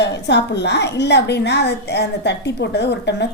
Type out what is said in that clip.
சாப்பிட்லாம். இல்லை அப்படின்னா அதை அந்த தட்டி போட்டதை ஒரு டம்ளர்.